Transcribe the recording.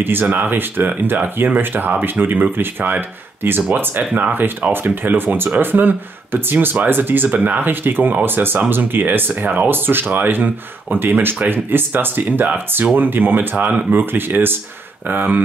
Dieser Nachricht interagieren möchte, habe ich nur die Möglichkeit, diese WhatsApp-Nachricht auf dem Telefon zu öffnen, beziehungsweise diese Benachrichtigung aus der Samsung Gear S herauszustreichen, und dementsprechend ist das die Interaktion, die momentan möglich ist.